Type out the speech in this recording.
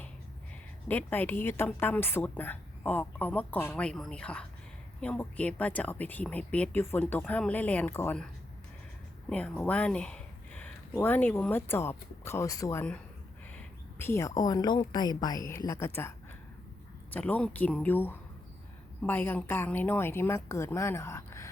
เด็ดใบที่อยู่ต่ำๆสุดนะออกเอามากองไว้หม้องนี้ค่ะ ยังบ่เก็บว่าจะเอาไปทิ่มให้เป็ดอยู่ฝนตกห้ามเลยแลนก่อน เนี่ยเมื่อวานนี่บุ๋มมาจอบเข้าสวน เพลี้ยอ่อนลงใต้ใบแล้วก็จะลงกินอยู่ ใบกลางๆน้อยๆที่มักเกิดมานะคะ